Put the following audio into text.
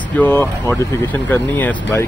जो मॉडिफिकेशन करनी है इस बाइक।